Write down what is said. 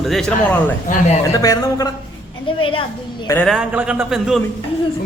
ചേച്ചിയുടെ മോളാണല്ലേ? എന്റെ പേരെന്താ നോക്കടാ? എന്റെ പേര് അതുല്യ. പെരേര അങ്കിളെ കണ്ടപ്പോ എന്ത് തോന്നി?